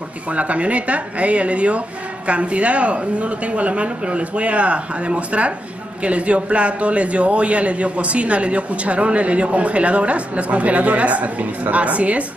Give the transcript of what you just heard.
Porque con la camioneta a ella le dio cantidad, no lo tengo a la mano, pero les voy a demostrar que les dio plato, les dio olla, les dio cocina, les dio cucharones, les dio congeladoras, las congeladoras. Así es.